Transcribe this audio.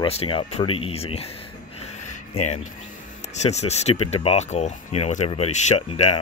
Rusting out pretty easy. And since this stupid debacle, you know, with everybody shutting down,